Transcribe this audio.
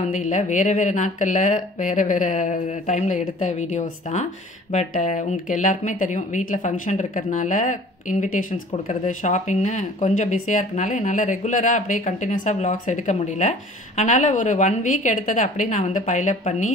வந்து இல்லை, வேறு வேறு நாட்களில் வேறு வேறு டைமில் எடுத்த வீடியோஸ் தான். பட் உங்களுக்கு எல்லாருக்குமே தெரியும், வீட்டில் ஃபங்க்ஷன் இருக்கிறதுனால இன்விடேஷன்ஸ் கொடுக்கறது, ஷாப்பிங்னு கொஞ்சம் பிஸியாக இருக்கனால என்னால் ரெகுலராக அப்படியே கண்டினியூஸாக vlogs எடுக்க முடியல. அதனால் ஒரு 1 வீக் எடுத்ததை அப்படியே நான் வந்து பைலப் பண்ணி.